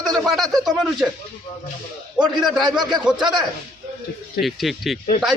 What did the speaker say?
পাঠাচ্ছে তো মানুষের, ওর কিন্তু ড্রাইভারকে খরচা দেয়। ঠিক ঠিক ঠিক। তাই।